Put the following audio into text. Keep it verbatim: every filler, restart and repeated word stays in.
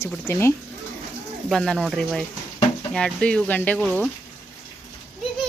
ಬಿಡ್ತೀನಿ. ಬಂದ ನೋಡ್ರಿ ಇವ ಎರಡು ಇವು ಗಂಡೆಗಳು.